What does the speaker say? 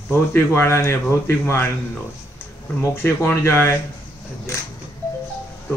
ભૌતિકવાળાને ભૌતિકમાં આનંદ હોય, પણ મોક્ષે કોણ જાય? તો.